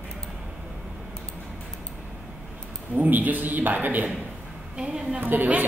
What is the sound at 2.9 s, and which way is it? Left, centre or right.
Speech, right.